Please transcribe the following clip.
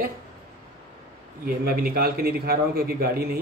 ये मैं अभी निकाल के नहीं दिखा रहा हूँ क्योंकि गाड़ी नहीं।